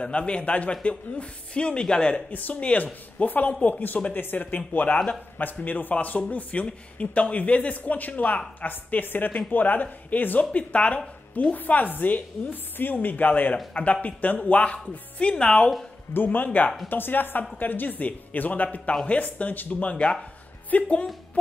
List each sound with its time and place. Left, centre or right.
0.0 s speech: centre
16.1 s a woman's voice: left